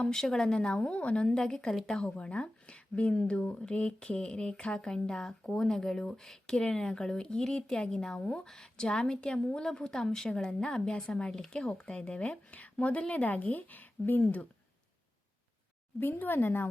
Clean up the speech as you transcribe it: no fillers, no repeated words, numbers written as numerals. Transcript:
ಅಂಶಗಳನ್ನು ನಾವು ಒಂದೊಂದಾಗಿ ಕಲಿತಾ ಹೋಗೋಣ. ಬಿಂದು, ರೇಖೆ, ರೇಖಾಖಂಡ, ಕೋನಗಳು, ಕಿರಣಗಳು, ಈ ರೀತಿಯಾಗಿ ನಾವು ಜ್ಯಾಮಿತಿಯ ಮೂಲಭೂತ ಅಂಶಗಳನ್ನು ಅಭ್ಯಾಸ ಮಾಡಲಿಕ್ಕೆ ಹೋಗ್ತಾ ಇದ್ದೇವೆ. ಮೊದಲನೇದಾಗಿ ಬಿಂದು. ಬಿಂದುವನ್ನು ನಾವು